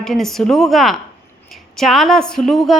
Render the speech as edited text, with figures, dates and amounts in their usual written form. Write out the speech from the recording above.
వాటిని సులువుగా, చాలా సులువుగా.